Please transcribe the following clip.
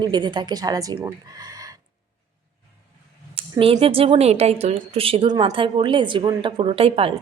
বেঁধে থাকে সারা জীবন। মেয়েদের জীবনে এটাই তো, একটু সিঁদুর মাথায় পড়লে জীবনটা পুরোটাই পাল্টে।